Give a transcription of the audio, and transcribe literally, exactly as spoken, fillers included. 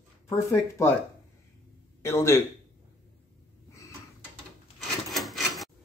Perfect, but it'll do.